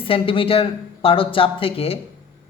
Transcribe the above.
Centimetre পারদ চাপ থেকে।